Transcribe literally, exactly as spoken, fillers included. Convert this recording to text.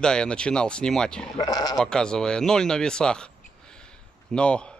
Да, я начинал снимать, показывая ноль на весах, но